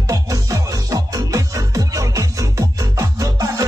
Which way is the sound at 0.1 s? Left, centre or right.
Right.